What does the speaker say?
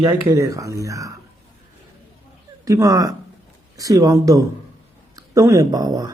ရိုက်ခဲ့တဲ့ခါလေးကဒီမှာရှေ့ပေါင်း3 3ရဲ့ပါဝါ။